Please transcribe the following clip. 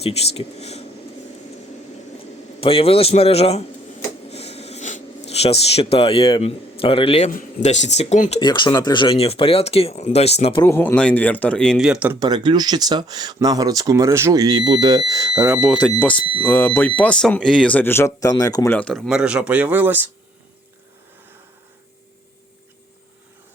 Фактически. Появилась мережа. Сейчас считає реле 10 секунд. Якщо напряжение в порядке, дасть напругу на інвертор. І інвертор переключиться на городську мережу і буде працювати байпасом і заряджати даний акумулятор. Мережа появилась.